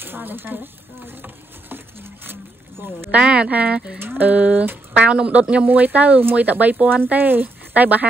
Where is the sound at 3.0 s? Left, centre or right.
Right.